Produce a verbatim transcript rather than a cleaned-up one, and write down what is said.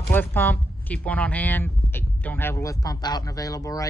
Lift pump, keep one on hand. I don't have a lift pump out and available right